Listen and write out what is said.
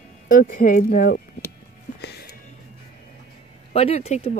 Okay, no. Why did it take them